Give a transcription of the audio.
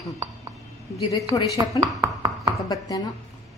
जिरे थोडेसे आपण आता बत्त्यानं.